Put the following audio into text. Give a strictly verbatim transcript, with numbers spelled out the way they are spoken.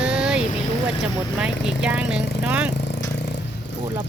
ย ไม่รู้ว่าจะหมดไหมอีกอย่างหนึ่งพี่น้อง พูดเรา